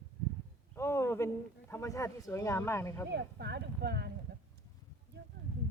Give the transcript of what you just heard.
โอ้เป็นธรรมชาติที่สวยงามมากนะครับ เนี่ยฟ้าดูปลาเนี่ยแบบ เยอะมากเลย